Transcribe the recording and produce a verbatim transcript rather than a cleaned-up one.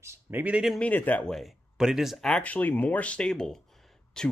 Maybe they didn't mean it that way, but it is actually more stable to